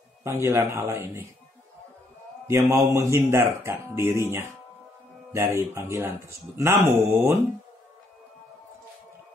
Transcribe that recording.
Panggilan Allah ini. Dia mau menghindarkan dirinya dari panggilan tersebut. Namun,